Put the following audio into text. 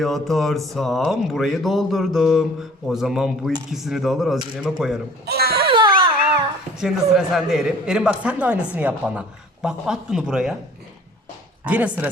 Atarsam burayı doldurdum. O zaman bu ikisini de alır hazineme koyarım. Şimdi sıra sende Erim. Erim bak sen de aynısını yap bana. Bak at bunu buraya. Yine sıra.